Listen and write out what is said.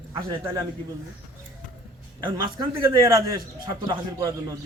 আসে নাই, তাহলে আমি কি বলবো? এখন মাঝখান থেকে যে এরা যে স্বার্থটা হাসিল করার জন্য।